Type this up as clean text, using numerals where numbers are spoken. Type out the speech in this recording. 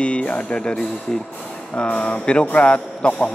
ada dari sisi birokrat, tokoh.